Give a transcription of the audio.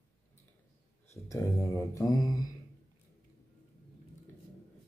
C'est très important.